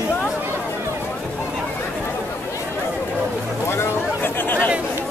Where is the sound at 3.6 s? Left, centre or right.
Left.